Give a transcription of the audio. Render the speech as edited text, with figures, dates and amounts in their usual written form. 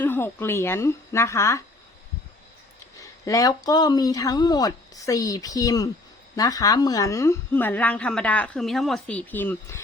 6 เหรียญนะคะ แล้วก็มีทั้งหมด 4 พิมพ์นะคะ เหมือนลังธรรมดาคือมีทั้งหมด 4 พิมพ์